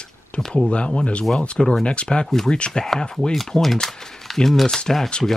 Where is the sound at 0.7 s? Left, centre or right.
Left.